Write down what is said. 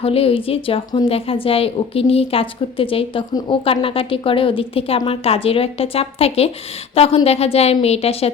হলে ওই যে যখন দেখা যায় ওকে নিয়ে কাজ করতে যাই তখন ও কান্নাকাটি করে, ওদিক থেকে আমার কাজেরও একটা চাপ থাকে, তখন দেখা যায় মেয়েটার সাথে।